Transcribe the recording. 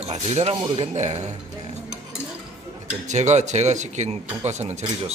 맞으려나 모르겠네. 예. 하여튼 제가 시킨 돈가스는 저리.